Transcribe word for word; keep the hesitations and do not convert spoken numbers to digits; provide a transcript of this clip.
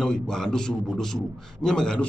we wa do suru bo do suru. Nye mega ɖo.